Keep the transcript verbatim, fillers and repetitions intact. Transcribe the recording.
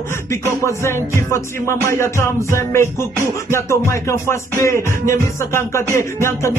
Big up Zenki fa tsy mamay hatramizay mekoko. Ny atao maika ny face B, ny amisaka ny K D, ny ankany.